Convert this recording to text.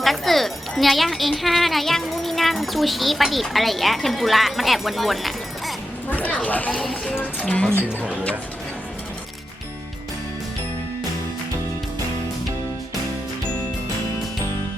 กัตสึเนื้อย่าง A5 เนื้อย่างนู่นนี่นั่นซูชิปลาดิบอะไรอย่างเงี้ยเทมปุระมันแอบวนๆอ่ะ ขอชิมของเลยนะ